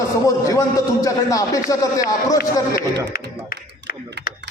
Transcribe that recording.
समोर जिवंत तुमच्याकडनं अपेक्षा करते, आक्रोश करते.